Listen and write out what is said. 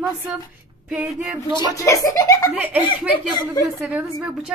Nasıl peynir, domatesli ekmek yapılır gösteriyoruz ve bıçak.